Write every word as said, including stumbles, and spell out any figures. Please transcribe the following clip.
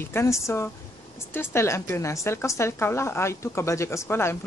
Kan? So itu style M P Fiona. Style kau, style kau lah. Uh, itu kau belajar kat sekolah.